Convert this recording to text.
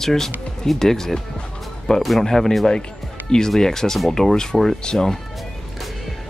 He digs it, but we don't have any like easily accessible doors for it, so.